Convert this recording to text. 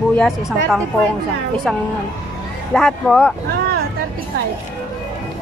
Sibuyas, isang kangkong, isang lahat po. Ah, 35.